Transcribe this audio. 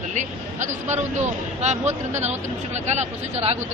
ಅದು ಸುಮಾರು ಒಂದು 30ರಿಂದ 40 ನಿಮಿಷಗಳ ಕಾಲ ಪ್ರೊಸೀಜರ್ ಆಗುತ್ತೆ.